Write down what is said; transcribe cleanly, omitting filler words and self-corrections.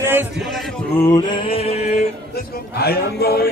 Today. I am going.